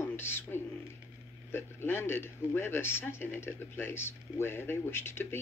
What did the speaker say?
Swing that landed whoever sat in it at the place where they wished to be.